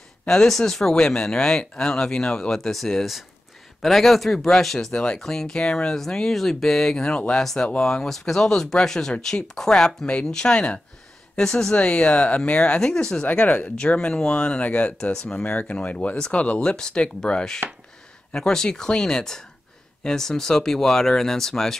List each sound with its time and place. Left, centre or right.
0.3 s speech: centre
4.9 s speech: centre
11.7 s speech: left
12.9 s speech: centre
13.2 s speech: left
13.7 s speech: left